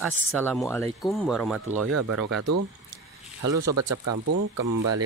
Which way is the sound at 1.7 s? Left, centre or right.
Right.